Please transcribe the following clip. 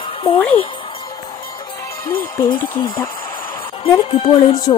മോളെ, നീ പേടിക്കേണ്ട, നിനക്കിപ്പോൾ ഒരു